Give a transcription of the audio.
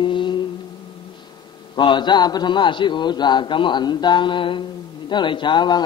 ၵေႃႈၸႃႉ ပထမသီႇဢူႇၸႂ်ႈ ၵမ်းဢွၼ်တၢင်းၼႆႉ တၵ်းလႆႈၶျႃႉဝၢင်း